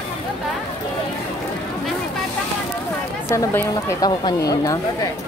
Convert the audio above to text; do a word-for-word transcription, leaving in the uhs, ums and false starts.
Saan na ba yung nakita ko kanina?